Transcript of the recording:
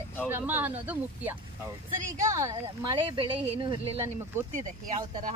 ಶ್ರಮ ಅನ್ನೋದು ಮುಖ್ಯ. ಸರ್, ಈಗ ಮಳೆ ಬೆಳೆ ಏನು ಇರ್ಲಿಲ್ಲ, ನಿಮಗೆ ಗೊತ್ತಿದೆ ಯಾವ ತರ.